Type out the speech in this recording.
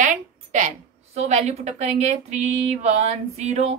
10 10। So value put up करेंगे 3 1 0।